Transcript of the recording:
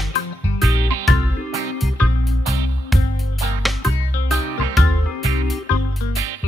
(no speech)